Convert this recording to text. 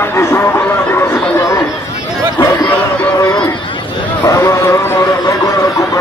جي 100 لاء وس منجهه آهي.